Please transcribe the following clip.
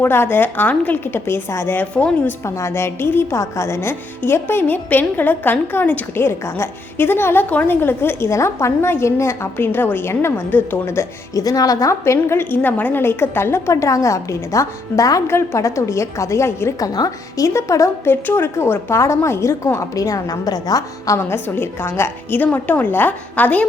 போடாத, ஆண்கள் கிட்ட பேசாத, ஃபோன் யூஸ் பண்ணாத, டிவி பார்க்காதன்னு எப்பயுமே பெண்களை கண்காணிச்சுக்கிட்டே இருக்காங்க. இதனால குழந்தைங்களுக்கு இதெல்லாம் பண்ணா என்ன அப்படின்ற ஒரு எண்ணம் வந்து தோணுது. இதனால தான் பெண்கள் இந்த மனநிலைக்கு தள்ளப்படுறாங்க அப்படின்னு தான் பேட் கேர்ள் படத்துடைய கதையா இருக்கலாம். இந்த படம் பெற்றோருக்கு ஒரு பாடமா இருக்கும் அப்படின்னு நான் நம்புறதா அவங்க சொல்லியிருக்காங்க. இது மட்டும் இல்ல, அதே